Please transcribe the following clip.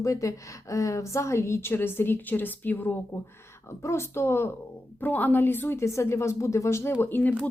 Робити взагалі через рік, через півроку. Просто проаналізуйте, це для вас буде важливо і не буде.